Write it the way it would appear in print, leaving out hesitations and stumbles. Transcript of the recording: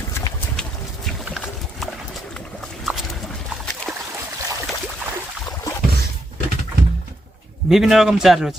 বিভিন্ন রকম চার রয়েছে।